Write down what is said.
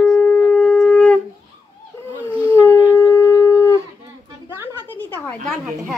ডান হাতে নিতে হয়, ডান হাতে, হ্যাঁ।